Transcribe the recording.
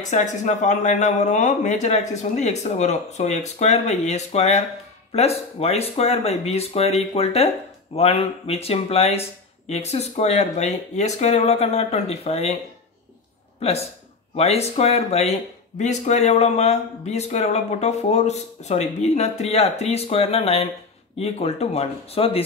X ஆக்சிஸ்னா formula என்ன வரும்? Major axis வந்து எக்ஸில் வரும். So x square by a square plus y square by b square equal to 1, which implies x square by a square எவ்வளோ கண்ணா? 25 plus y square by b square எவ்வளோமா? B square எவ்வளோ போட்டோம்? 4, sorry, Bina 3ஆ? 3 ஸ்கொயர்னா 9 equal to 1. So this.